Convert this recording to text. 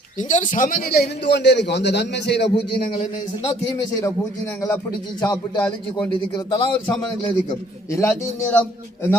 இங்க ஒரு சமநிலை இருந்து கொண்டே இருக்கும். அந்த நன்மை செய்யற பூச்சினங்கள் என்ன சொன்னா தீமை செய்யற பூச்சினங்களை பிடிச்சி சாப்பிட்டு அழிச்சு கொண்டு இருக்கிறதெல்லாம் ஒரு சமநிலை இருக்கும். இல்லாட்டி இந்நேரம்.